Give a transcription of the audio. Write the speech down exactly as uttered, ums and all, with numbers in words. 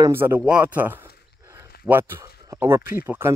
Terms of the water, what our people can.